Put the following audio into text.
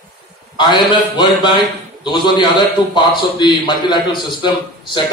IMF, World Bank, those were the other two parts of the multilateral system set.